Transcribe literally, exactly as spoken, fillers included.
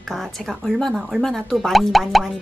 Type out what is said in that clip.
제가 얼마나 얼마나 또 많이 많이 많이.